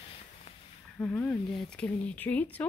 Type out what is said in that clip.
Dad's giving you treats.